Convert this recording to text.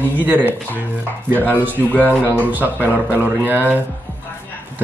Gigi Jar ya? Iya. Biar halus juga, nggak ngerusak pelor-pelornya. Kita